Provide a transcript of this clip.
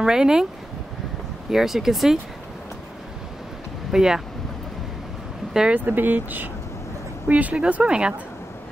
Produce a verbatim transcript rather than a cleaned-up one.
Raining here, as you can see. But yeah, there is the beach we usually go swimming at.